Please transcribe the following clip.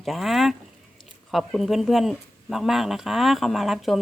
จ้า ขอบคุณเพื่อนๆมากๆนะคะ เข้ามารับชม